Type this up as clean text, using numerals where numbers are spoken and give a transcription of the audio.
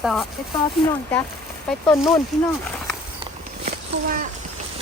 ต่อไปต่อพี่น้องจ้ะไปต้นนู่นพี่น้อง เพราะว่า